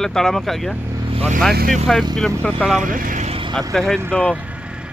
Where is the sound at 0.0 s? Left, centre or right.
Centre.